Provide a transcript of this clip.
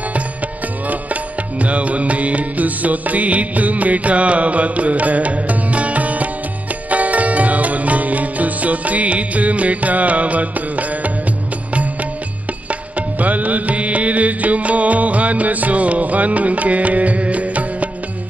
नवनीत सोतीत मिटावत है, नवनीत सोतीत मिटावत है। बलबीर जुमोहन सोहन के।